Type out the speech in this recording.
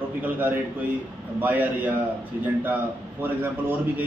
Tropical का rate कोई buyer या Syngenta for example और भी कई।